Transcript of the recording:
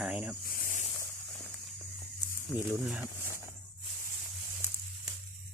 ายนะครับ มีลุ้นนะครับ